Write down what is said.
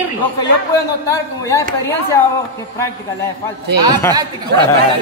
Lo que yo puedo notar, como ya experiencia, vos, que práctica le hace falta. Sí. Ah, práctica.